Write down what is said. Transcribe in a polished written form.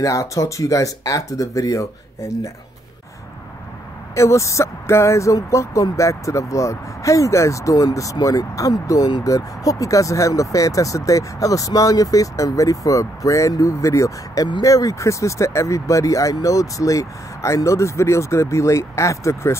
And I'll talk to you guys after the video. And now. Hey, what's up, guys, and welcome back to the vlog. How you guys doing this morning? I'm doing good. Hope you guys are having a fantastic day. Have a smile on your face and ready for a brand new video. And Merry Christmas to everybody. I know it's late. I know this video is going to be late after Christmas.